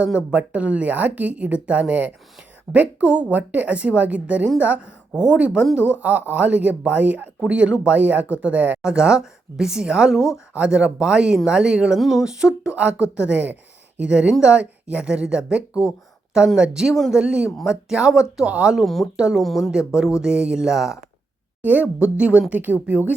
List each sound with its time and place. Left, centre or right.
0.3 s a woman's voice: right
8.8 s speech: centre
11.9 s speech: centre
12.2 s a woman's voice: centre
18.8 s speech: centre
19.1 s speech: centre
19.4 s speech: centre
19.9 s speech: centre
21.6 s a woman's voice: right